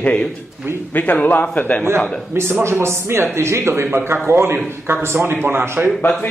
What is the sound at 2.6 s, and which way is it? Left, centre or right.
A man's voice, right.